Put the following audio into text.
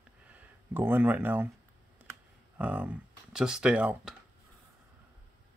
go in right now. Just stay out.